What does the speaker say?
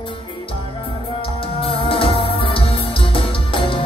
Que iba a agarrar.